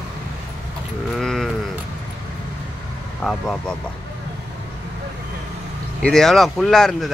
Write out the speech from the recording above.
ஆப்பா ஆப்பா. இது எவ்வளோ ஃபுல்லாக இருந்தது?